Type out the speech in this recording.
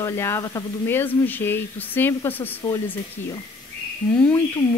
Olhava, tava do mesmo jeito, sempre com essas folhas aqui, ó. Muito,